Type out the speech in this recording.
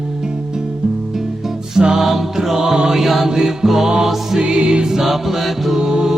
Сам троянди в коси заплету.